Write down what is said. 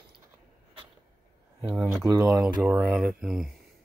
And then the glue line will go around it and